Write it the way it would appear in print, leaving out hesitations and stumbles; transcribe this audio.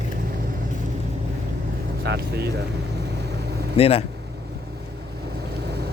สาดสีเหรอ นี่นะ